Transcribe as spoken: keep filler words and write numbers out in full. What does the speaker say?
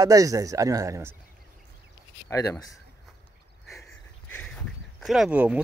あ、大丈夫です、大丈夫です。あります、あります。ありがとうございます。クラブを持